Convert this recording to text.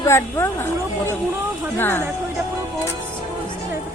বাটবো? পুরোপুরি গুঁড়ো হবে না, দেখো এটা পুরো কোর্স।